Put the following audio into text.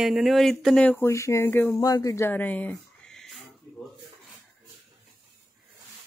इन्होंने और इतने खुश हैं कि हम मार्केट जा रहे हैं।